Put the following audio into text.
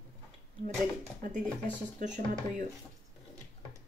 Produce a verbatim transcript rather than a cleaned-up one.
Madali, madali kasi ito siya matuyo.